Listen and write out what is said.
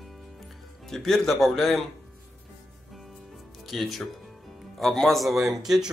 Теперь добавляем кетчуп. Обмазываем кетчуп.